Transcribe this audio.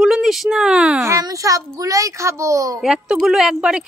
গুলো নিস না। হ্যাঁ, আমি সবগুলোই খাবো। এতগুলো একবারে।